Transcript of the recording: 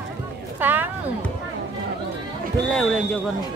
Sang. Cứ leo lên cho con.